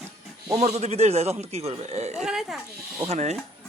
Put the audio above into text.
ওমর যদি বিদেশ যায় তখন কি করবে? ওখানেই থাকে। ওখানে।